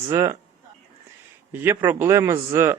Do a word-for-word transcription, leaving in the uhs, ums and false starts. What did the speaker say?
З Є проблеми з.